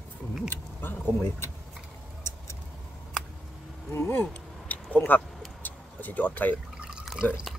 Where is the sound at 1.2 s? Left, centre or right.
Left.